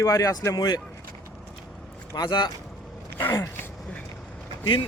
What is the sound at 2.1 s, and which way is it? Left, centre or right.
Speech, left.